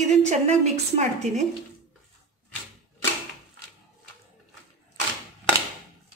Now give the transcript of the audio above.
ಇದನ್ನು ಚೆನ್ನಾಗಿ ಮಿಕ್ಸ್ ಮಾಡ್ತೀನಿ.